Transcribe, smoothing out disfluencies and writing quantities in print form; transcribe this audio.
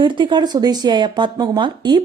തുരുത്തിക്കാട് സ്വദേശിയായ പത്മകുമാർ ഈ